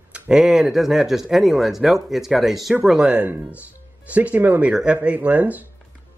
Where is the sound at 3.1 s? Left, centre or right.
Right.